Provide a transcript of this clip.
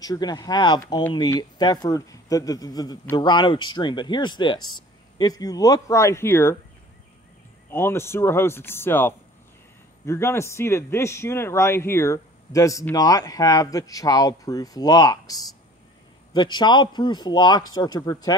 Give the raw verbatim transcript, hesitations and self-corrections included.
You're gonna have on the Thetford, the, the, the, the Rhino Extreme. But here's this. If you look right here on the sewer hose itself, you're gonna see that this unit right here does not have the childproof locks. The childproof locks are to protect